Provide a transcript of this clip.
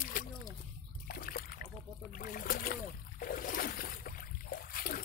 Apa foto dia?